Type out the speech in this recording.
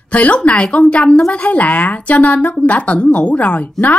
Thì lúc này con Trâm nó mới thấy lạ, cho nên nó cũng đã tỉnh ngủ rồi. Nó